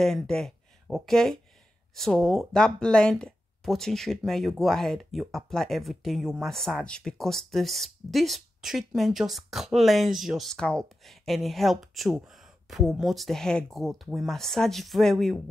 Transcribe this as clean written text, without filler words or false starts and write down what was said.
There, okay? So that blend protein treatment, you go ahead, you apply everything, you massage, because this treatment just cleanse your scalp and it help to promote the hair growth. We massage very